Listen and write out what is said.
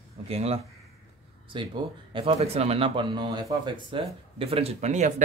ஓகேங்களா? ஸோ இப்போது F of X நம்ம என்ன பண்ணணும்? எஃப் ஆஃப் எக்ஸை டிஃப்ரென்ஷியேட் பண்ணி எஃப்.